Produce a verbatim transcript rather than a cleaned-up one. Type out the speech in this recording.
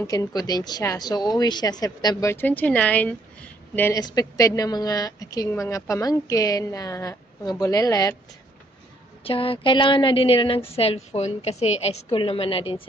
Pamangkin ko din siya. So, uuwi siya September twenty-nine. Then, expected ng mga aking mga pamangkin na mga bulelet. Tsaka, kailangan na din nila ng cellphone kasi high school naman na din sila.